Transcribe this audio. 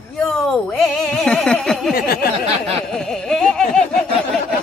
Yo.